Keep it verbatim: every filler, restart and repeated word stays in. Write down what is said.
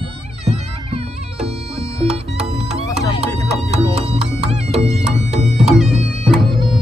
Mas jam piro iki kok?